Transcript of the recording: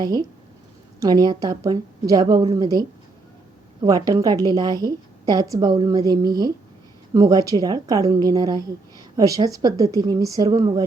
आहे. आणि आता आपण ज्या बाऊलमध्ये वाटण काढलेलं आहे त्याच बाऊलमध्ये मी हे मुगाची डाळ काढून घेणार आहे. अशाच पद्धतीने मी सर्व मुगाची.